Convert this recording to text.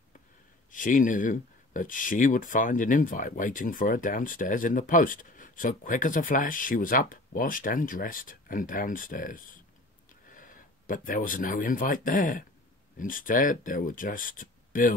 She knew that she would find an invite waiting for her downstairs in the post, so quick as a flash she was up, washed and dressed, and downstairs. But there was no invite there. Instead, there were just bills.